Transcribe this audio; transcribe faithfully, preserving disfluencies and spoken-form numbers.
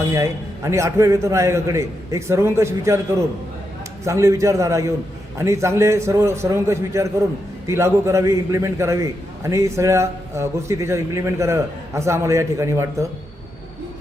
मागणी आहे. आणि आठव्या वेतन आयोगाकडे एक सर्वंकष विचार करून, चांगले विचारधारा घेऊन आणि चांगले सर्व सर्वंकष विचार करून ती लागू करावी, इम्प्लिमेंट करावी आणि सगळ्या अ, गोष्टी त्याच्यात इम्प्लिमेंट कराव्या असं आम्हाला या ठिकाणी वाटतं.